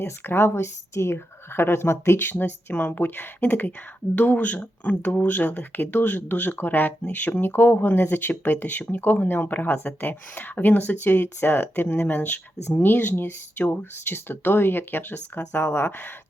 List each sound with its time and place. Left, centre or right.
0.0 s speech: left
2.4 s speech: left